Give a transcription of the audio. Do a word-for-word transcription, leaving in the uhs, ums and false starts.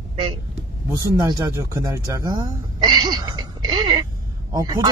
네. 무슨 날짜죠, 그 날짜가? 어, 구조.